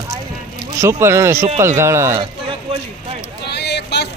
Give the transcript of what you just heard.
Super અને સુકલ ધાણા.